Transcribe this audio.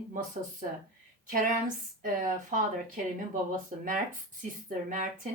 Masası. Kerem's father, Kerem'in babası. Mert's sister, Mert'in.